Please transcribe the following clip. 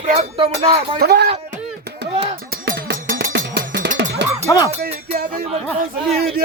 કુટુંબના.